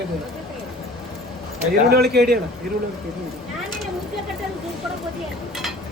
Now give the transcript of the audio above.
ಈರುಳ್ಳಿ ಒಳಗೆ ಇಡಿ ಅಣ್ಣ, ಈರುಳ್ಳಿ ಒಳಗೆ ಇಡಿ. ನಾನೇನೆ ಮುದ್ದೆ ಕಟ್ಟಲು ದುಡ್ಡು ಕೊಡಕ್ ಹೋದಿ.